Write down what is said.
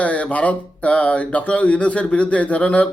Bharat doctor ইউনূসের বিরুদ্ধে এই ধরনের।